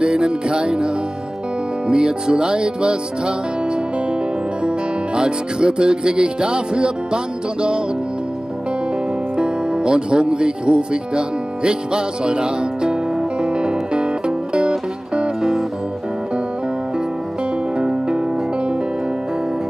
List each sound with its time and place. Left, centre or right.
0.0 s music: right
9.4 s speech: right
13.4 s music: right
17.7 s music: right